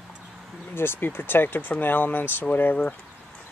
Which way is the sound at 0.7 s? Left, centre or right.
Left.